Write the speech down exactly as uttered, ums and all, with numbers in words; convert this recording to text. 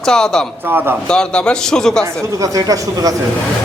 চা দাম। চা দাম। দর দামের সুযোগ আছে। সুযোগ আছে, এটা সুযোগ আছে।